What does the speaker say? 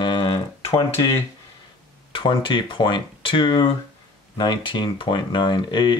20, 20.2, 19.98.